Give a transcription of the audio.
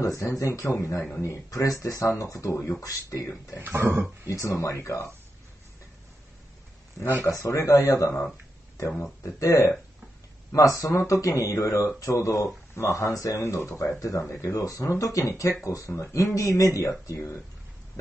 全然興味ないのに、プレステさんのことをよく知っているみたいな。いつの間にか。なんかそれが嫌だなって思ってて、まあその時にいろいろちょうど、まあ反戦運動とかやってたんだけど、その時に結構そのインディーメディアっていう、